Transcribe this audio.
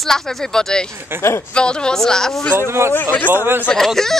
Laugh, everybody. Voldemort's laugh. Voldemort's hug.